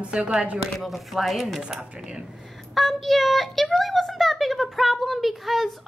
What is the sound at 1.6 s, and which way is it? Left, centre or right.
Speech, centre.